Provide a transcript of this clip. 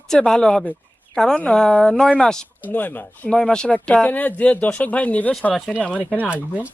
সবচেয়ে ভালো হবে, কারণ 9 মাস, 9 মাস, 9 মাসের একটা। এখানে যে দর্শক ভাই নেবে সরাসরি আমার এখানে আসবে।